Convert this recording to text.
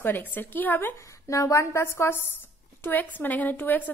Square x এর কি হবে না 1 plus cos 2x, মানে এখানে 2x।